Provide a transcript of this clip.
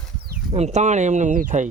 એમ તાણે એમને એમ નહીં થાય.